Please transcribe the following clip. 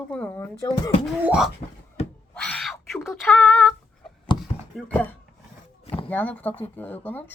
큐브는 언제 온? 우와! 와우, 큐브 도착! 이렇게 양해 부탁드릴게요. 이거는.